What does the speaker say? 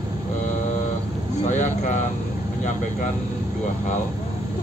Saya akan menyampaikan dua hal.